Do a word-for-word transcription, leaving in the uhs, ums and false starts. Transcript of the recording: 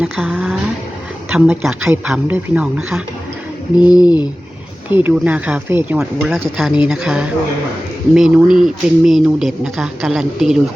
นะคะ ทำมาจากไข่ผำด้วยพี่น้องนะคะ นี่ ที่ดูนาคาเฟ่จังหวัดอุบลราชธานีนะคะ เมนูนี้เป็นเมนูเด็ดนะคะ การันตีโดย